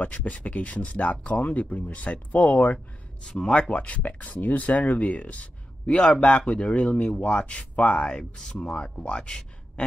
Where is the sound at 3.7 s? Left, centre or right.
Left.